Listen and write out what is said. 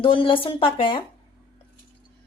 2 लसूण पाकळ्या.